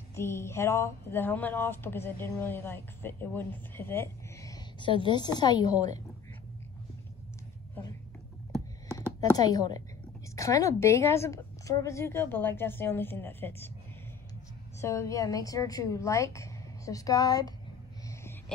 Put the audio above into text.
The head off, the helmet off, because it didn't really like fit, it wouldn't fit. So this is how you hold it. That's how you hold it. It's kind of big for a bazooka, but like that's the only thing that fits. So yeah, make sure to like, subscribe.